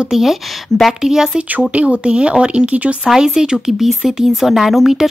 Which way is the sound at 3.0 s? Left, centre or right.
Centre.